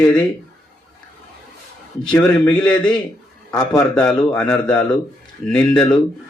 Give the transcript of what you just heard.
చివరికి మిగిలేది అపార్థాలు, అనర్థాలు, నిందలు.